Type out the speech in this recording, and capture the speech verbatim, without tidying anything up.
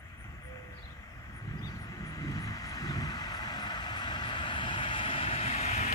(no speech)